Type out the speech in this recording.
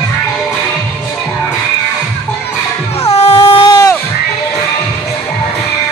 Oh!